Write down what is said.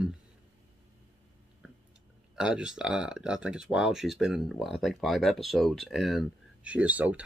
I think it's wild. She's been in, well, I think 5 episodes, and she is so